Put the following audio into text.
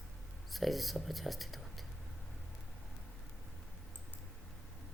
Size ಸ್ವಲ್ಪ ಜಾಸ್ತಿ ತೊಗೊತೀನಿ.